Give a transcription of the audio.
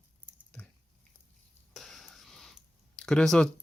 네. 그래서